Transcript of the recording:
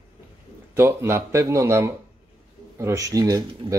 To na pewno nam rośliny